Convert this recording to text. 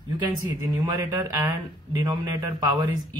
You can see the numerator and denominator power is